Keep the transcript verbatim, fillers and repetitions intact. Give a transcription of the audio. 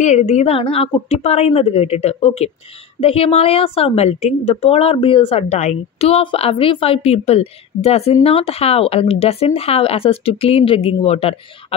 എഴുതിയതാണ് ആ കുട്ടി പറയുന്നത് കേട്ടിട്ട്. Okay, the Himalayas are melting, the polar bears are dying. Two of every five people does not have അല്ലെങ്കിൽ doesn't have access to clean drinking water.